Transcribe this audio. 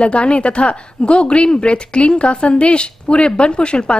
लगाने तथा go green breath clean का संदेश पूरे बनपुर शिल्पा।